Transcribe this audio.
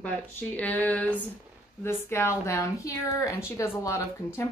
But she is this gal down here, and she does a lot of contemporary.